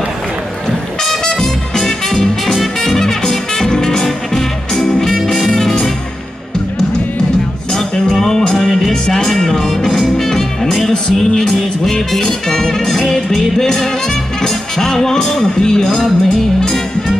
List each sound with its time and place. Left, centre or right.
1.2 s music: centre
5.1 s music: centre
7.9 s music: centre
15.3 s a man's voice: left
16.0 s music: centre